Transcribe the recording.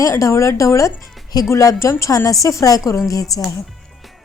ढवळत ढवळत हे गुलाबजाम छान असे फ्राय करून घ्यायचे आहे.